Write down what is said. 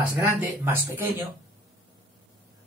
Más grande, más pequeño.